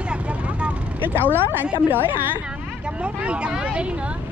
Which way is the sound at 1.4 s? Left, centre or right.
Right.